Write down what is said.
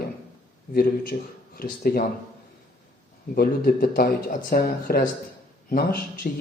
Віруючих християн. Бо люди питають, а це хрест наш чи